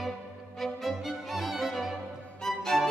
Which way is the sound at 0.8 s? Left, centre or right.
Centre.